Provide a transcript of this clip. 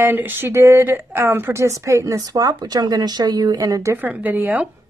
And she did participate in the swap, which I'm going to show you in a different video.